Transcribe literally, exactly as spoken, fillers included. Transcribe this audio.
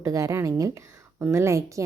കൂട്ടുകാരാണെങ്കിൽ ഒന്ന് ലൈക്ക് ചെയ്യാൻ.